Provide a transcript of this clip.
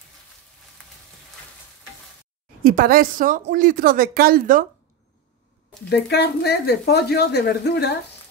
Y para eso, un litro de caldo de carne, de pollo, de verduras.